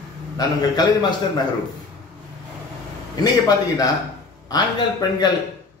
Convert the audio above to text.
நான் உங்கள் கலை மாஸ்டர் மெஹரூப். இன்னைக்கு பார்த்தீங்கன்னா ஆண்கள் பெண்கள்